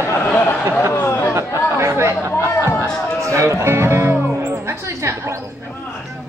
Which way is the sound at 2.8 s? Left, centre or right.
Right.